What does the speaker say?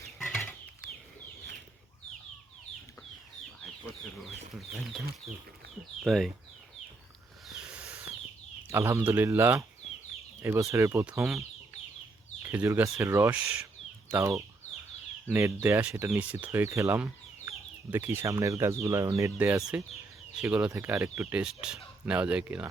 তাই আলহামদুলিল্লাহ, এবছরের প্রথম খেজুর গাছের রস, তাও নেট দেয়া, সেটা নিশ্চিত হয়ে খেলাম। দেখি সামনের গাছগুলো নেট দেয়া আছে, সেগুলো থেকে আরেকটু টেস্ট নেওয়া যায় কিনা।